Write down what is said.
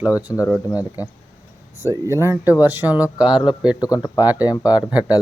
వచ్చిందో రోడ్డు మీదకి. సో ఇలాంటి వర్షంలో కారులో పెట్టుకుంటే పాట ఏం పాట పెట్టాలి.